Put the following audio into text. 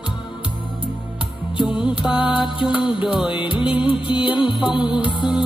Chúng ta chung đời linh chiến phong xưa.